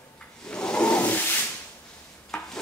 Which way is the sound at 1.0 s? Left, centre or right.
Left.